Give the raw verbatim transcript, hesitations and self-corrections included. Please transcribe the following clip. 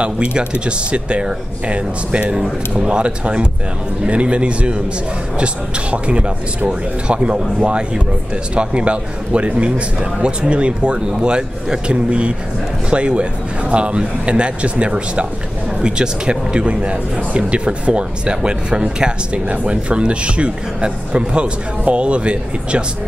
Uh, we got to just sit there and spend a lot of time with them, many, many Zooms, just talking about the story, talking about why he wrote this, talking about what it means to them, what's really important, what can we play with, um, and that just never stopped. We just kept doing that in different forms. That went from casting, that went from the shoot, that from post, all of it, it just